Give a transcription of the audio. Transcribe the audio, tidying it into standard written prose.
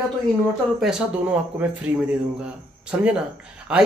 तो इन्वर्टर और पैसा दोनों आपको मैं फ्री में दे दूंगा, समझे ना।